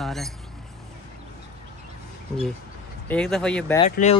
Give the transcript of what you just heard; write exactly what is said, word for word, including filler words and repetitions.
आ रहा है ये। एक दफ़ा ये बैठ ले।